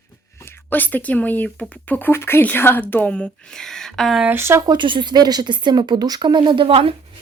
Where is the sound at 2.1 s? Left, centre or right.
Left.